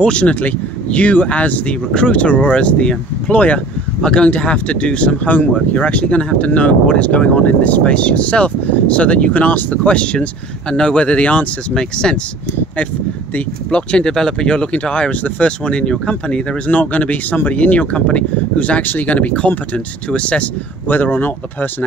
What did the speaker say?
Fortunately, you as the recruiter or as the employer are going to have to do some homework. You're actually going to have to know what is going on in this space yourself so that you can ask the questions and know whether the answers make sense. If the blockchain developer you're looking to hire is the first one in your company, there is not going to be somebody in your company who's actually going to be competent to assess whether or not the person